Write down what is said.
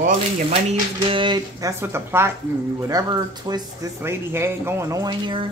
Balling, your money is good. That's what the plot and whatever twist this lady had going on here.